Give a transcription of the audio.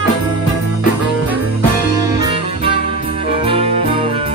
(no speech)